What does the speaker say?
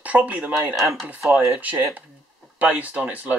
Probably the main amplifier chip based on its low